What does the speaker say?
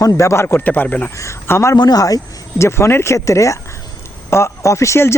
Phone ব্যবহার করতে পারবে না। আমার মনে হয় যে ফোনের ক্ষেত্রে অফিসিয়াল যে